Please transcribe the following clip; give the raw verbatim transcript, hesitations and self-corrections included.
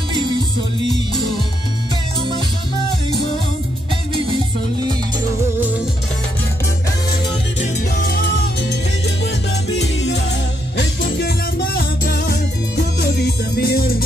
Vivir solito, pero más amargo es vivir solito. El remordimiento que llevo en la vida es porque la mata con todita mi alma.